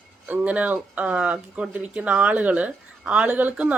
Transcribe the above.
ഇങ്ങനെ ആക്കിക്കൊണ്ടിരിക്കുന്ന ആളുകൾക്ക്.